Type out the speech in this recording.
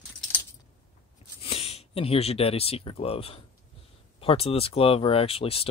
And here's your daddy's secret glove. Parts of this glove are actually still